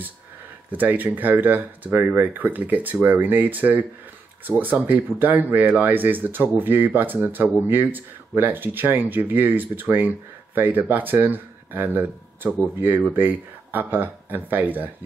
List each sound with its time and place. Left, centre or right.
0.7 s speech: right